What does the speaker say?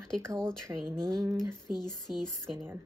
Practical training, thesis, ganyan.